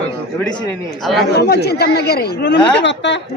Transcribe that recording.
এবারে চিনে নি? চিনতাম না গেরে।